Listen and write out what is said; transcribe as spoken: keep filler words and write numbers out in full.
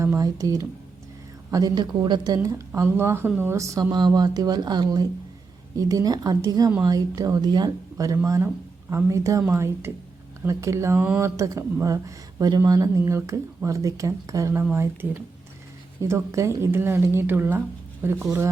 തീരും. അതിന്റെ കൂടെ തന്നെ അള്ളാഹു നൂറ് സമാവാത്തി വൽ അർളി, ഇതിനെ അധികമായിട്ട് ഓതിയാൽ വരുമാനം അമിതമായിട്ട് കണക്കില്ലാത്ത വരുമാനം നിങ്ങൾക്ക് വർദ്ധിക്കാൻ കാരണമായി തീരും. ഇതൊക്കെ ഇതിലടങ്ങിയിട്ടുള്ള ഒരു ഖുർആൻ.